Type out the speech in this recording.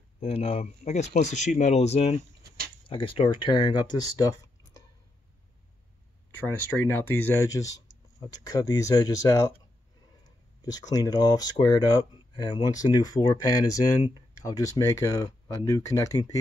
Then I guess once the sheet metal is in, I can start tearing up this stuff, trying to straighten out these edges. I have to cut these edges out, just clean it off, square it up, and once the new floor pan is in, I'll just make a new connecting piece.